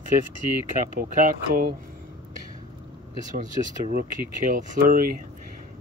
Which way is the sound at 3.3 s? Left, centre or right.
Right.